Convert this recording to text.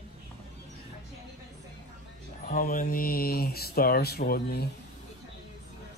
How many stars, Rodney?